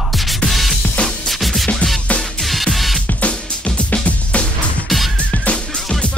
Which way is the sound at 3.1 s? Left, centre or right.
Left.